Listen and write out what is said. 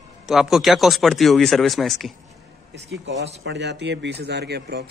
तो आपको क्या कॉस्ट पड़ती होगी सर्विस में इसकी? इसकी कॉस्ट पड़ जाती है 20,000 के अप्रॉक्स।